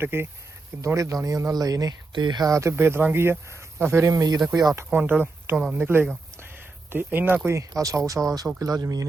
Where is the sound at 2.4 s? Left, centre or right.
Right.